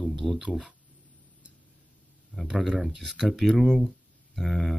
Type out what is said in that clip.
Bluetooth программки скопировал.